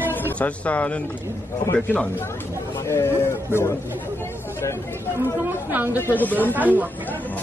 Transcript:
살사는 조금 맵진 않네요. 매워요? 엄청 맵진 않은데 그래도 매운 편인 것 같아요.